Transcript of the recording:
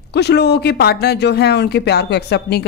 कुछ लोगों के पार्टनर जो हैं उनके प्यार को एक्सेप्ट नहीं।